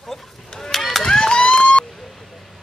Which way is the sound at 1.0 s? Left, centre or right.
Left.